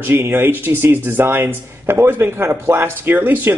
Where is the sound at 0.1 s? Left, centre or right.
Right.